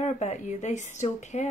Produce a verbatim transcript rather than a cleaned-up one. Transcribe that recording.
about you. They still care.